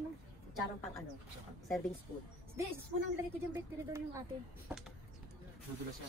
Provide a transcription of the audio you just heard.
Kutsarang pang ano, serving spoon. Hindi, spoon ang nilagay ko dyan, Bet. Tinidor yung ate. Dudulas yan.